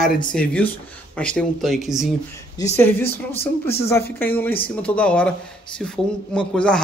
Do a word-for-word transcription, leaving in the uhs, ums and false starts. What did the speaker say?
Área de serviço, mas tem um tanquezinho de serviço para você não precisar ficar indo lá em cima toda hora, se for uma coisa rápida.